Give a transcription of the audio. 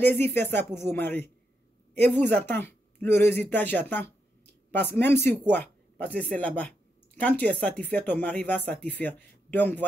Allez-y, faire ça pour vos maris. Et vous attend. Le résultat, j'attends. Parce que même si quoi, parce que c'est là-bas. Quand tu es satisfait, ton mari va satisfaire. Donc, voilà.